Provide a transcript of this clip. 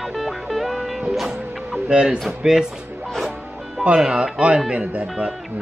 That is the best. I don't know, I invented that, but.